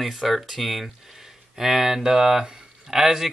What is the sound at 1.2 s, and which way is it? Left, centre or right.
Speech, centre.